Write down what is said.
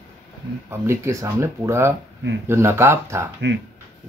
Public के सामने पूरा जो नकाब था।